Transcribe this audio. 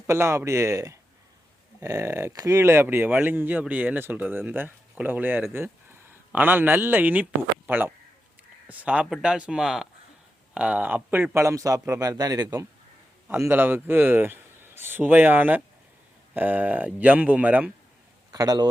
இப்பெல்லாம் அப்படியே கீழே அப்படியே வழிஞ்சு அப்படியே என்ன சொல்கிறது, இந்த குலை குலையாக இருக்குது. ஆனால் நல்ல இனிப்பு பழம். சாப்பிட்டால் சும்மா அப்பிள் பழம் சாப்பிட்ற மாதிரி தான் இருக்கும். அந்தளவுக்கு சுவையான ஜம்பு மரம். கடலோர.